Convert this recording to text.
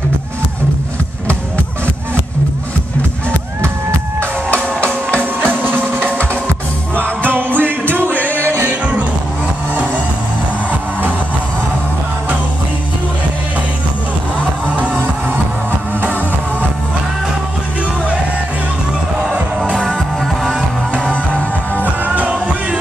Why don't we do it in a row? Why don't we do it in a row? Why don't we do it in a row? Why don't we